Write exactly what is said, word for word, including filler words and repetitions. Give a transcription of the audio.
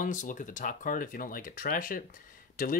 So look at the top card. If you don't like it, trash it. Delirium.